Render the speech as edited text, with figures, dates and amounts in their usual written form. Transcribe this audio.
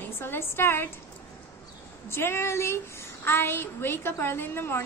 So let's start. Generally, I wake up early in the morning.